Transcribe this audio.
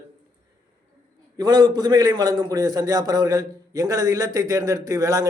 இவ்வளவு புதுமைகளையும் வழங்கும் புனித சந்தியாப்பர் அவர்கள் எங்களது இல்லத்தை தேர்ந்தெடுத்து வேளாங்கண்ணி.